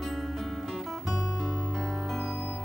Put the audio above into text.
(no speech)